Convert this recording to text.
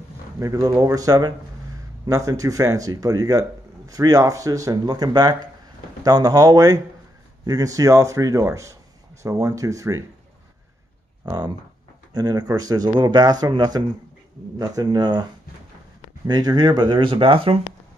Maybe a little over 7. Nothing too fancy, but you got 3 offices, and looking back down the hallway, you can see all 3 doors. So 1, 2, 3. And then of course there's a little bathroom, nothing major here, but there is a bathroom.